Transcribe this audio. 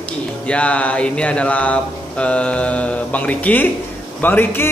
Ya, ini adalah Bang Riki. Bang Riki.